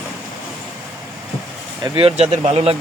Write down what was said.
Viewer, যাদের ভালো লাগবে।